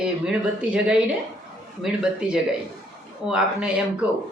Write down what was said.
મીણબત્તી જગાવીને, મીણબત્તી જગાવી. હું આપને એમ કહું.